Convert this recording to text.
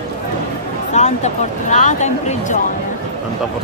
Santa Fortunata in prigione. Santa.